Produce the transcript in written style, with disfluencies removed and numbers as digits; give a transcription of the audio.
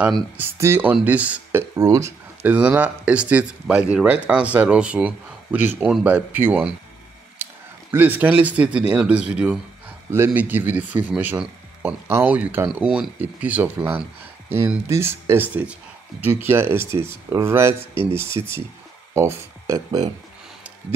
And still on this road, there's another estate by the right hand side also, which is owned by P1. Please kindly stay till the end of this video. Let me give you the full information on how you can own a piece of land in this estate, Dukia Estate, right in the city of Epe.